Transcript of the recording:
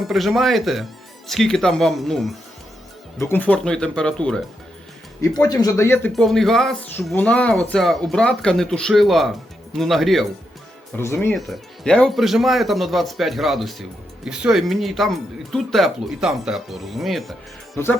Прижимаєте, скільки там вам, ну, до комфортної температури. І потім вже даєте повний газ, щоб вона, оця обратка, не тушила, ну, нагрів. Розумієте? Я його прижимаю там на 25 градусів. І все, і мені і там, і тут тепло, і там тепло, розумієте? Ну це.